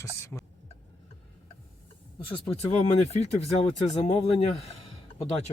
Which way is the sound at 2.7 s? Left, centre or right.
Left.